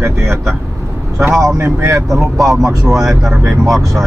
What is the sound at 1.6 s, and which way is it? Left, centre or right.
Speech, right.